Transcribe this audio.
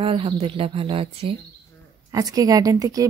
আলহামদুলিল্লাহ ভালো আছি। আজকে গার্ডেন থেকে